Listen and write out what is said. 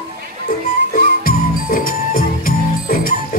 (no speech)